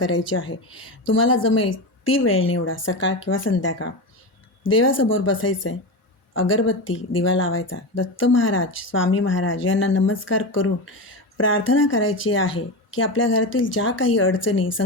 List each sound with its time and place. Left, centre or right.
0.1 s speech: left